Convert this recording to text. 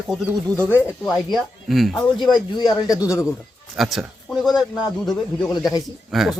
কতটুকু দুধ হবে একটু আইডিয়া। আমি বলছি ভাই 2-2.5 লিটার দুধ হবে গরুটা। আচ্ছা। উনি বলে না দুধ হবে, ভিডিও কলে দেখাইছি। হ্যাঁ।